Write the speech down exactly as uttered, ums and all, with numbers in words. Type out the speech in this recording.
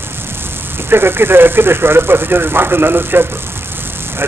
这个给他给他说的，不是就是马上能能写字。